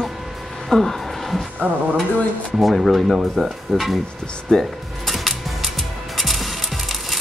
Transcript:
I don't know what I'm doing. All I really know is that this needs to stick.